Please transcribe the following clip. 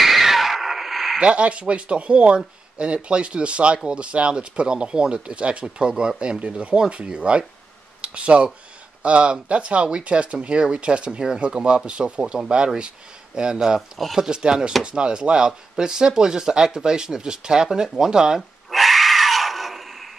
That actuates the horn, and it plays through the cycle of the sound that's put on the horn that it's actually programmed into the horn for you, right? So that's how we test them here. We test them here and hook them up and so forth on batteries. And I'll put this down there so it's not as loud. But it's simply just the activation of just tapping it one time.